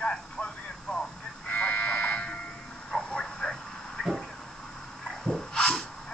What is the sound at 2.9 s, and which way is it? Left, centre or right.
Vehicle, centre.